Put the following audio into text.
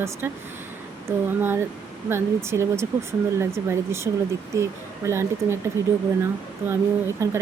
বাসটা। তো আমার বান্ধবীর ছেলে বলছে খুব সুন্দর লাগছে বাইরের দৃশ্যগুলো দেখতে, বলে আন্টি তুমি একটা ভিডিও করে নাও। তো আমিও এখানকার।